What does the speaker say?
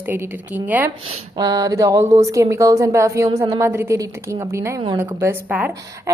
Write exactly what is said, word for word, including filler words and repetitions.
தேடிட்டு இருக்கீங்க, with all those chemicals and perfumes அந்த மாதிரி தேடிட்டு இருக்கீங்க அப்படின்னா இவங்க உனக்கு பெஸ்ட் பேர்.